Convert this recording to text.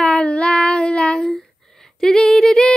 La la la.